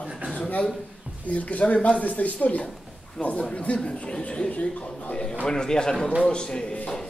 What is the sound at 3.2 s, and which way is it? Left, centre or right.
Speech, centre.